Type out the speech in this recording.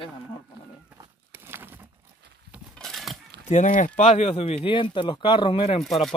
Tienen espacio suficiente los carros, miren, para